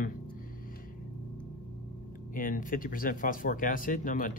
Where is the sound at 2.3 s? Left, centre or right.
Left.